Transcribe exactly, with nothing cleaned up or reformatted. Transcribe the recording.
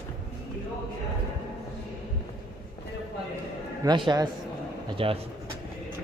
Gracias. Adios.